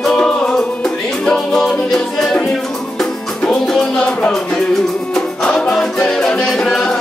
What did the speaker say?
Lindongo no desenho, o mundo aplaudiu a Pantera Negra.